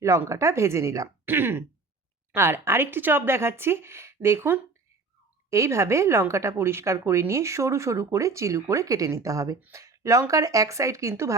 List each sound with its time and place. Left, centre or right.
0.3 s a woman's voice: right
1.2 s a woman's voice: right